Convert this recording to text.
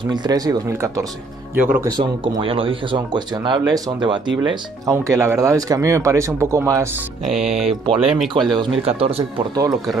2013 y 2014. Yo creo que son, como ya lo dije, son cuestionables, son debatibles, aunque la verdad es que a mí me parece un poco más polémico el de 2014 por todo lo que